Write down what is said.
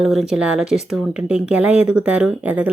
గురించి ఇలా ఆలోచిస్తూ ఉంటుంటే ఇంకెలా ఎదుగుతారు?